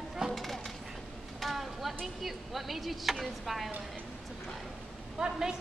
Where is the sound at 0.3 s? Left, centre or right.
Centre.